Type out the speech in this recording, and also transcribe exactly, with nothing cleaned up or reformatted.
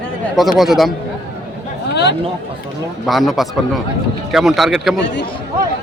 কত কত দাম? বাহান্ন পাঁচপান্ন। কেমন টার্গেট কেমন?